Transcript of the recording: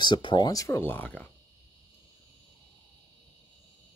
Surprise for a lager.